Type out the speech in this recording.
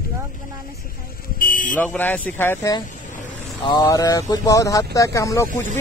Blog बनाने सिखाए थे। ब्लॉग बनाए सिखाए थे। और कुछ बहुत हद तक हम लोग कुछ भी।